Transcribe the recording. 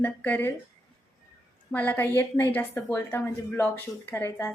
करेल. मला काही येत नाही जास्त बोलता, म्हणजे ब्लॉग शूट करायचा.